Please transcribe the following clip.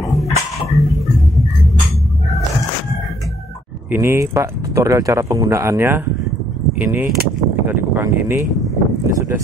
Ini Pak tutorial cara penggunaannya. Ini tinggal dikukang gini. Ini sudah.